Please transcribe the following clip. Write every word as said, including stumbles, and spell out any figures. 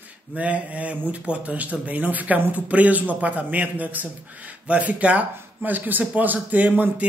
né? É muito importante também. Não ficar muito preso no apartamento, né, que você vai ficar, mas que você possa ter, manter.